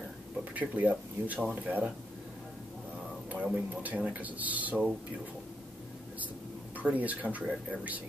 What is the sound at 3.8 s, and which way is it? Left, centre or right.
Speech, centre.